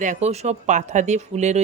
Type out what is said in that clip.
দেখো সব পাতা দিয়ে ফুলে।